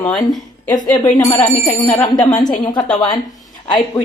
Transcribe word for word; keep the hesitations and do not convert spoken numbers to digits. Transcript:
If ever na marami kayong naramdaman sa inyong katawan, ay pwede.